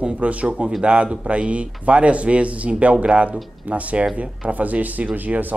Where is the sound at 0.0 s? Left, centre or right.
Right.